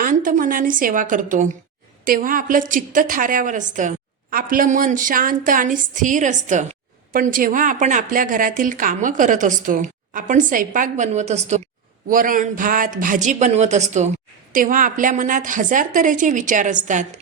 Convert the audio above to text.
शांत मनाने सेवा करतो तेव्हा आपलं चित्त थाऱ्यावर असतं, आपलं मन शांत आणि स्थिर असतं. पण जेव्हा आपण आपल्या घरातील कामं करत असतो, आपण स्वयंपाक बनवत असतो, वरण भात भाजी बनवत असतो, तेव्हा आपल्या मनात हजार तऱ्हेचे विचार असतात.